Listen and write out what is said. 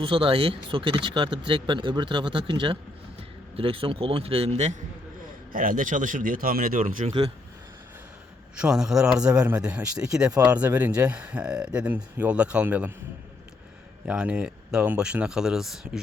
Bozulsa dahi soketi çıkartıp direkt ben öbür tarafa takınca direksiyon kolon kilidimde herhalde çalışır diye tahmin ediyorum. Çünkü şu ana kadar arıza vermedi. İşte iki defa arıza verince dedim yolda kalmayalım. Yani dağın başına kalırız.